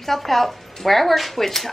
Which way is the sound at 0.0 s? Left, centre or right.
Centre.